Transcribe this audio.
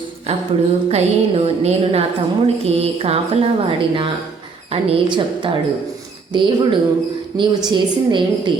అప్పుడు కయీను, నేను నా తమ్ముడికి కాపలా వాడినా అని చెప్తాడు. దేవుడు, నీవు చేసిందేంటి?